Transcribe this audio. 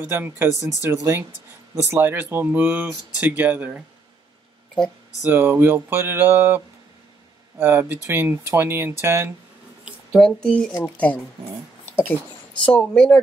Them because since they're linked, the sliders will move together. Okay. So we'll put it up between 20 and 10. 20 and 10. Yeah. Okay. So Maynarde,